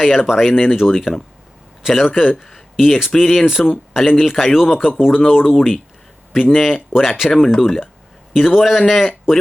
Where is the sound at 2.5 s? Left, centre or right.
Centre.